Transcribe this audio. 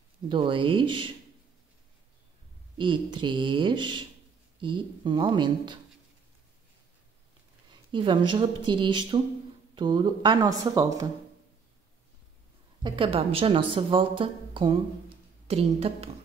2 e 3 e um aumento. E vamos repetir isto tudo à nossa volta. Acabamos a nossa volta com 30 pontos.